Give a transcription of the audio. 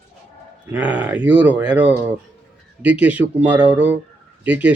ಇವರು ಯಾರೋ ಡಿ.ಕೆ. ಶಿವಕುಮಾರ್ ಅವರು, ಡಿ.ಕೆ.